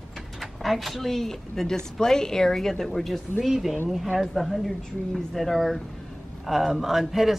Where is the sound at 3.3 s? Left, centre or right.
Centre.